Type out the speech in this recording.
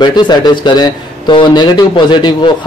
Battery से attach करें तो नेगेटिव पॉजिटिव को।